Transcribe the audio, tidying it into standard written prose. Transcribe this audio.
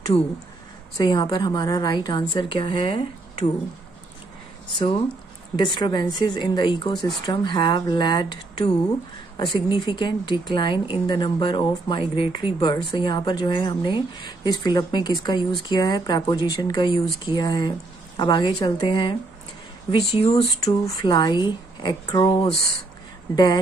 To. सो यहाँ पर हमारा राइट आंसर क्या है? To. So disturbances in the ecosystem have led to a significant decline in the number of migratory birds. तो यहाँ पर जो है हमने इस फिलअप में किसका यूज किया है? प्रपोजिशन का यूज किया है। अब आगे चलते हैं। Which use to fly across dash.